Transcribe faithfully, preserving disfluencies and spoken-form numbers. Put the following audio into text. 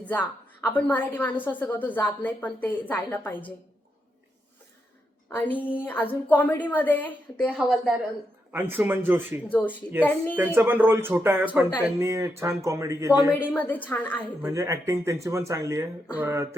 जा. आपण मराठी माणूस असं करतो, जात नाही, पण ते जायला पाहिजे. आणि अजून कॉमेडीमध्ये ते हवालदार अंशुमन जोशी. जोशी. त्यांनी Yes, त्यांचा पण रोल छोटा आहे, पण छोटा आहे. त्यांनी छान कॉमेडी केली आहे. कॉमेडीमध्ये छान आहे ते. म्हणजे ॲक्टिंग त्यांची पण चांगली आहे. अं,